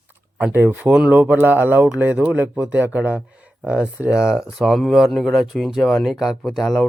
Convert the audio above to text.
అంటే ఫోన్ లోపల అలౌడ్ లేదు, లేకపోతే అక్కడ స్వామివారిని కూడా చూపించేవాడిని, కాకపోతే అలౌడ్.